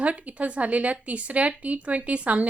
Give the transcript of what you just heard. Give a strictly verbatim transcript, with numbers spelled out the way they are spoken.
इथं झालेल्या तिसऱ्या टी ट्वेंटी सामन्यात.